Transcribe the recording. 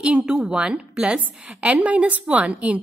Into 1 plus n minus 1 into.